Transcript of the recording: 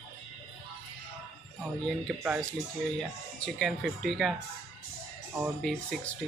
और ये इनके प्राइस लिखी हुई है। चिकन 50 का और बीफ 60।